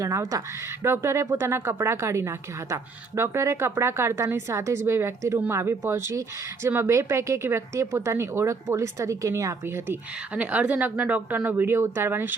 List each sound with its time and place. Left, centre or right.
0.0 s speech: right
0.9 s speech: right
9.6 s speech: right
10.3 s speech: centre